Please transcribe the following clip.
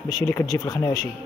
ماشي اللي كتجي في الخناشي.